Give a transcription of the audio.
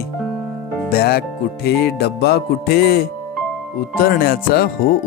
Bag कुठे, डब्बा कुठे, उतरण्याचा हो.